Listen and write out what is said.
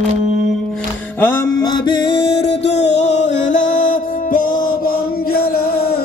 Amma bir dua elə babam gələ.